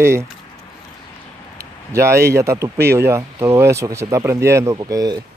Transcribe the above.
Ya ahí ya está tupido ya, todo eso que se está prendiendo, porque